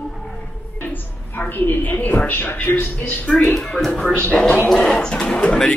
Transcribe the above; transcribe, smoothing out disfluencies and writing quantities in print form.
Parking in any of our structures is free for the first 15 minutes.